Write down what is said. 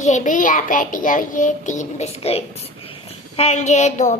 ये भी रैपेटी है, ये 3 बिस्किट्स एंड ये 2।